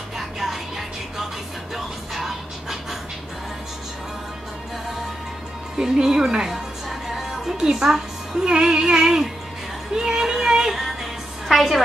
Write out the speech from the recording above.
เพลงนี้อยู่ไหน เมื่อกี้ปะนี่ไงนี่ไง นี่ไงนี่ไง ใช่ใช่ไหม